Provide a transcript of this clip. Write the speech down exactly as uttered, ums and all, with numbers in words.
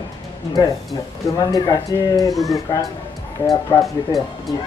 Enggak ya? Enggak. Cuman dikasih dudukan kayak plat gitu ya? Iya.